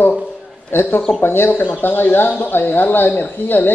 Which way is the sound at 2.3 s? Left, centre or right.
Left.